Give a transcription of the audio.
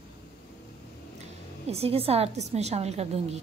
इसी के साथ इसमें शामिल कर दूंगी।